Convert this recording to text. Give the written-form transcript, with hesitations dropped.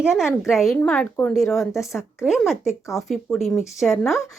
ಈಗ ನಾನು ಗ್ರೈಂಡ್ ಮಾಡ್ಕೊಂಡಿರೋವಂಥ ಸಕ್ಕರೆ ಮತ್ತು ಕಾಫಿ ಪುಡಿ ಮಿಕ್ಸ್ಚರ್ನ.